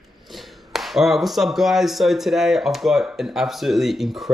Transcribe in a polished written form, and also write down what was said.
All right, what's up guys? So today I've got an absolutely incredible